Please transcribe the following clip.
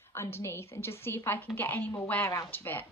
underneath and just see if I can get any more wear out of it.